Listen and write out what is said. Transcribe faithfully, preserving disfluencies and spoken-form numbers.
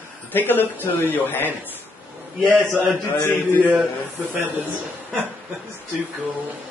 Take a look to your hands. Yes, I did see the, uh, the feathers. It's too cool.